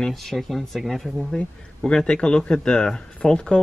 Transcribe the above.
It's shaking significantly. We're going to take a look at the fault code.